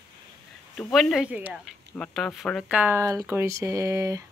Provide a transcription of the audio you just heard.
টোপনি ধৰিছেগৈ আৰু। বতৰ ফৰকাল কৰিছে।